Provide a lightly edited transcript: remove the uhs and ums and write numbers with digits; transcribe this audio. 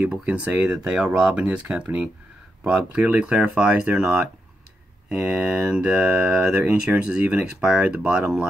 People can say that they are Rob and his company. Rob clearly clarifies they're not, and their insurance is even expired. The bottom line.